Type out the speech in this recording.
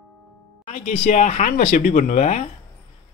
Hi Keshiya, hand wash எப்படி பண்ணுவ?